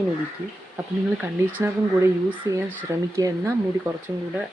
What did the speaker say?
ഇരിക്കും. അപ്പം നിങ്ങൾ കണ്ടീഷണറും കൂടെ യൂസ് ചെയ്യാൻ ശ്രമിക്കുക, എന്നാൽ മുടി കുറച്ചും കൂടെ.